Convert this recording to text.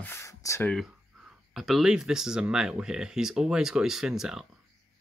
Two. I believe this is a male here. He's always got his fins out.